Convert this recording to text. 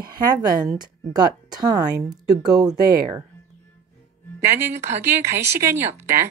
Haven't got time to go there. 나는 거기에 갈 시간이 없다.